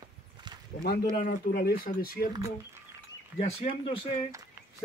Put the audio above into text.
Tomando la naturaleza de siervo y haciéndose.